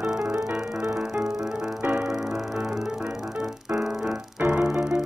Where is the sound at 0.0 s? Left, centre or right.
Right.